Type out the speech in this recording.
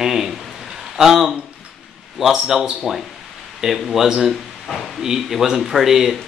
Lost the doubles point. It wasn't pretty.